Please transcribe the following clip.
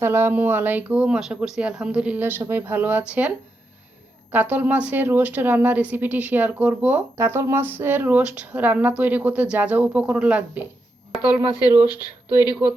আসসালামু আলাইকুম। আশা করছি আলহামদুলিল্লাহ সবাই ভালো আছেন। কাতল মাছের রোস্ট রান্নার রেসিপিটি শেয়ার করব। কাতল মাছের রোস্ট রান্না তৈরি করতে যা যা উপকরণ লাগবে। কাতল মাছের রোস্ট তৈরি করতে।